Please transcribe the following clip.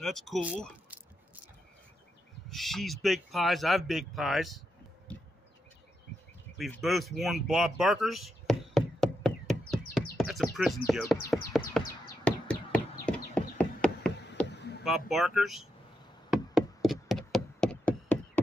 That's cool. She's baked pies, I've baked pies. We've both worn Bob Barker's. That's a prison joke. Bob Barker's.